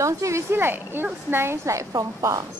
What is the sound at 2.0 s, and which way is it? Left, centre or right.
Speech, right.